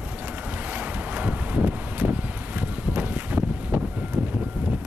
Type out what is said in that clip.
(no speech)